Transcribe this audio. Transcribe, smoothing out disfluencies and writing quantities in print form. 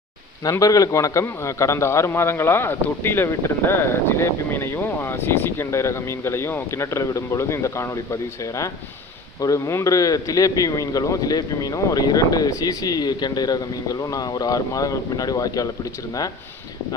நண்பர்களுக்கு வணக்கம். கடந்த 6 மாதங்களாக தொட்டியில் விட்டிருந்த ஜிலேபி மீனையும் சிசி கெண்டை ரக மீன்களையும் கிணற்றில் விடும் பொழுது இந்த காணொளி பதிவு செய்கிறேன். ஒரு 3 திலேப்பி மீன்களும் ஜிலேபி மீனும் ஒரு 2 சிசி கெண்டை ரக மீன்களும் நான் ஒரு 6 மாதங்களுக்கு முன்னாடி வாய்க்காலில் பிடிச்சிருந்தேன்.